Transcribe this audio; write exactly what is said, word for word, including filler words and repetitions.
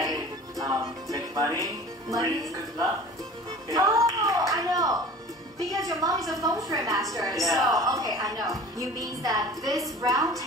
Um, make money, Money? Brings good luck. You know? Oh, I know. Because your mom is a feng shui master. Yeah. So, okay, I know. You mean that this round.